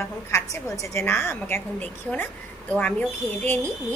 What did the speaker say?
এখন খাচ্ছে, বলছে যে না আমাকে এখন দেখিও না। তো আমিও খেয়ে দিয়ে নিই।